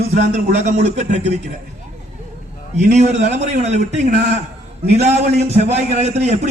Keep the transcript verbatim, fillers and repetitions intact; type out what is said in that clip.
New Zealand உலகம் முழுக்க drug விற்கிற. இனி ஒரு தலைமுறை உணர்வு விட்டீங்கன்னா நிலாவிலையும் செவ்வாய் கிரகத்திலையும் எப்படி.